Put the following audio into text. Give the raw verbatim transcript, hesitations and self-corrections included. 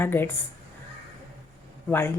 Gates વાળી.